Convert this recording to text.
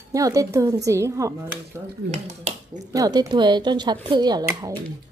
Nhỏ tết thường gì họ. Nhỏ tết thuê trong chặt thứ à là hay.